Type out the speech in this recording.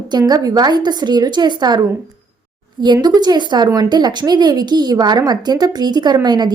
ముఖ్యంగా వివాహిత స్త్రీలు చేస్తారు. ఎందుకు చేస్తారు అంటే లక్ష్మీదేవికి ఈ వారం అత్యంత ప్రీతికరమైనది.